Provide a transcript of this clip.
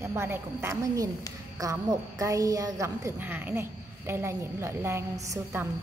Bò này cũng 80.000. Có một cây gấm Thượng Hải này. Đây là những loại lan sưu tầm.